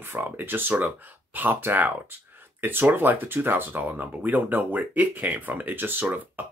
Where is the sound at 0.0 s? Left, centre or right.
Right.